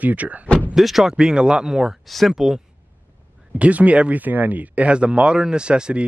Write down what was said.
Future. This truck being a lot more simple gives me everything I need. It has the modern necessities.